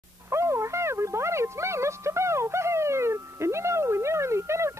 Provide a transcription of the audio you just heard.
Oh, hey everybody, it's me, Mr. Bell. Hey, and you know, when you're in the